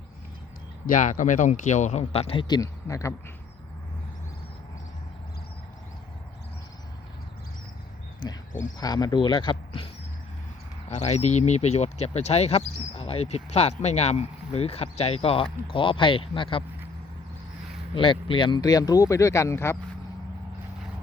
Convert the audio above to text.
หญ้าก็ไม่ต้องเกี่ยวต้องตัดให้กินนะครับ เนี่ยผมพามาดูแล้วครับ อะไรดีมีประโยชน์เก็บไปใช้ครับ อะไรผิดพลาดไม่งามหรือขัดใจก็ขออภัยนะครับ แลกเปลี่ยนเรียนรู้ไปด้วยกันครับ